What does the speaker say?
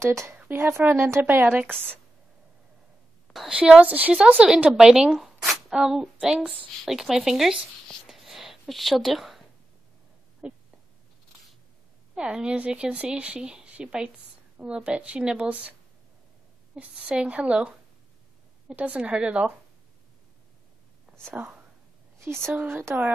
We have her on antibiotics. She's also into biting things, like my fingers, which she'll do. Yeah, I mean, as you can see, she bites a little bit. She nibbles. It's saying hello. It doesn't hurt at all. So, she's so adorable.